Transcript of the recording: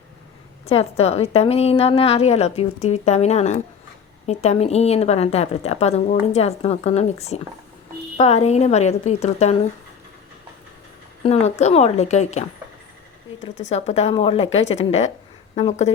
ചേർത്തോ. Vitamin E എന്ന് പറഞ്ഞാൽ അറിയാലോ, ബ്യൂട്ടി വിറ്റാമിനാണ് വിറ്റാമിൻ ഇ എന്ന് പറയുന്ന ടാബ്ലറ്റ്. അപ്പോൾ അതും കൂടി ചേർത്ത് നമുക്കൊന്ന് മിക്സ് ചെയ്യാം. അപ്പോൾ ആരെങ്കിലും പറയും അത് ബീറ്റ്റൂട്ടാണ്. നമുക്ക് മോളിലേക്ക് ഒഴിക്കാം. ബീറ്റ്റൂട്ട് സോപ്പ് ഇതാ മുകളിലേക്ക് വെച്ചിട്ടുണ്ട്. നമുക്കത്.